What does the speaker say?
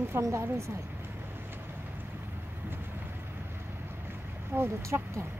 From the other side. Oh, the tractor.